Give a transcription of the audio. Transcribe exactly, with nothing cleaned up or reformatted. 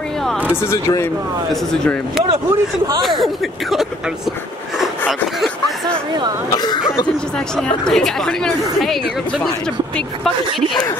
Real. This is a dream. This is a dream. Jonah, who did you hire? Oh my god. I'm sorry. I'm That's not real. That didn't just actually happen. I don't even know what to say. You're literally such a big fucking idiot.